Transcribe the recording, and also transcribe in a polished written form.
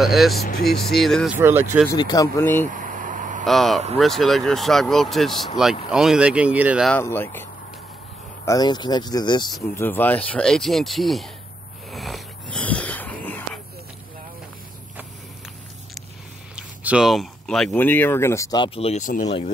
SPC, this is for electricity company. Risk electroshock voltage, like only they can get it out. Like, I think it's connected to this device for AT&T. So, like, when are you ever gonna stop to look at something like this?